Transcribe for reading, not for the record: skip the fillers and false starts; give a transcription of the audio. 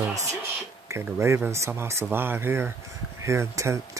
Can the Ravens somehow survive here? Here in